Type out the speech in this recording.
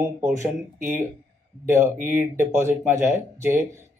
Portion ઈ ડિપોઝિટમાં જાય, જે.